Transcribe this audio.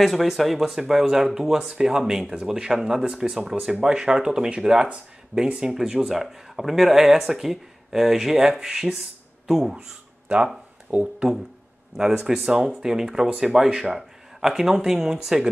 Resolver isso aí, você vai usar duas ferramentas. Eu vou deixar na descrição para você baixar, totalmente grátis, bem simples de usar. A primeira é essa aqui, GFX Tools, tá? Ou Tool. Na descrição tem o link para você baixar. Aqui não tem muito segredo.